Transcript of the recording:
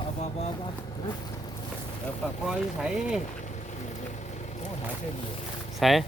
บ่ บ่ บ่ เออ ปลาค่ออยู่ไส โอ้ หาเส้นอยู่ ไส